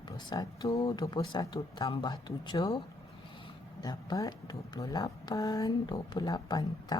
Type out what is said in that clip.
21, 21 tambah 7 dapat 28, 28.